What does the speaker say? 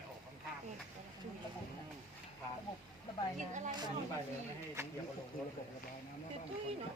ออกข้างๆ ระบบระบายน้ำ ไปเลยไม่ให้เกี่ยวกับลง คือระบบระบายน้ำ ตุ้ยเนาะ